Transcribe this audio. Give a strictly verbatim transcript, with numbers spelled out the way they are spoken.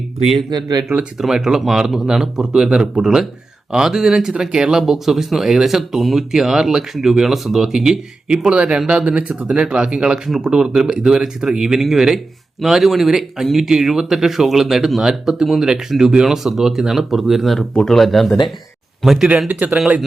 പ്രിയങ്കരായിട്ടുള്ള ചിത്രമായിട്ടുള്ള മാറുന്നു എന്നാണ് പുറത്തു വരുന്ന റിപ്പോർട്ടുകൾ. ആദ്യ ദിനം ചിത്രം കേരള ബോക്സ് ഓഫീസിൽ നിന്ന് ഏകദേശം തൊണ്ണൂറ്റി ആറ് ലക്ഷം രൂപയോളം സ്വന്തമാക്കിയെങ്കിൽ ഇപ്പോൾ ദാ രണ്ടാം ദിന ചിത്രത്തിന്റെ tracking collection report പുറത്തു വരുമ്പോൾ ഇതുവരെ ചിത്രം ഈവനിങ് വരെ നാല് മണി വരെ അഞ്ഞൂറ്റി എഴുപത്തെട്ട് ഷോകളിൽ നിന്നായിട്ട് നാൽപ്പത്തി മൂന്ന് ലക്ഷം രൂപയോളം സ്വന്തമാക്കിയെന്നാണ് പുറത്തു വരുന്ന റിപ്പോർട്ടുകളെല്ലാം തന്നെ. മറ്റ് രണ്ട് ചിത്രങ്ങളെ.